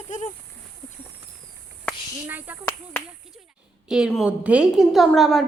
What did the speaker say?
এর মধ্যেই কিন্তু আমরা আবার।